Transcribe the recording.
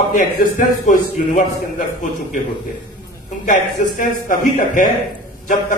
अपने एग्जिस्टेंस को इस यूनिवर्स के अंदर खो चुके होते हैं। उनका एग्जिस्टेंस तभी तक है जब तक।